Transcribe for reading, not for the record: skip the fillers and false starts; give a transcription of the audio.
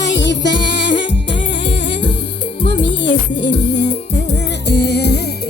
แฟนบ่มีสิ้น